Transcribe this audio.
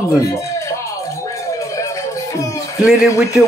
Split it with your